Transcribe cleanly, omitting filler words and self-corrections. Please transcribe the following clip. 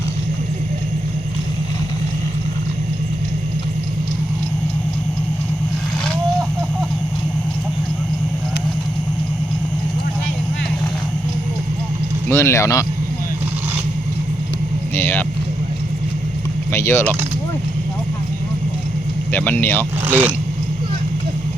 มื่นแล้วเนาะ นี่ครับ ไม่เยอะหรอก แต่มันเหนียวลื่น